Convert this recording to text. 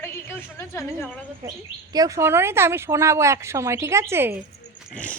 কেউ শোনোনি তো, আমি শোনাবো এক সময়, ঠিক আছে?